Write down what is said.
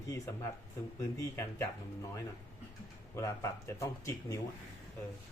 ที่สัมผัสพื้นที่การจับมันน้อยหน่อย เวลาปรับจะต้องจิกนิ้วอ่ะเออ